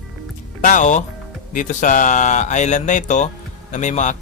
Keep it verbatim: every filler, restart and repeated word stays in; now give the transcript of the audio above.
tao dito sa island na ito na may mga